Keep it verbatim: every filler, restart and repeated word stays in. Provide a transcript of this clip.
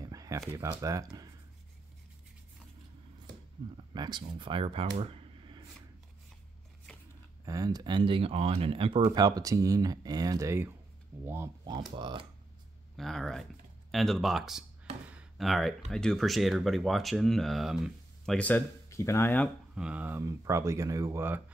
I'm happy about that. Maximum firepower. And ending on an Emperor Palpatine and a Womp Wampa. All right, end of the box. All right, I do appreciate everybody watching. Um, like I said, keep an eye out. Um, probably going to uh,